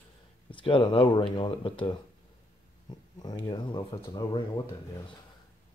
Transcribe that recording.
It's got an O-ring on it, but I don't know if that's an O-ring or what that is.